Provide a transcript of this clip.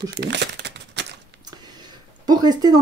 Que je fais. Pour rester dans